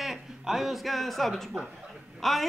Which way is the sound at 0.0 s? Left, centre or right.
Centre.